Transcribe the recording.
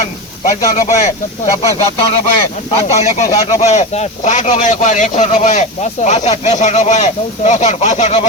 55 रुपये, 56, 57 रुपये, 58, 59 रुपये, 60 रुपये एक बार, 61 रुपये, 62, 63 रुपये, 64, 65 रुपये.